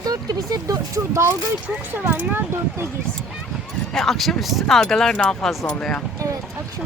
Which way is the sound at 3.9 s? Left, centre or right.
Centre.